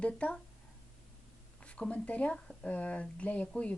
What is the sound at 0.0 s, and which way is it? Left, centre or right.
Speech, centre.